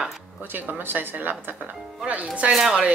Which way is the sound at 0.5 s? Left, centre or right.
Right.